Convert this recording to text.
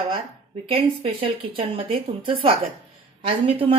Weekend special किचनमध्ये तुमचं स्वागत. आज मी तुम्हाला